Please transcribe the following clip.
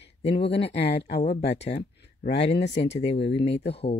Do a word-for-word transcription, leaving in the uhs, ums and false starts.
Then we're gonna add our butter right in the center there where we made the hole.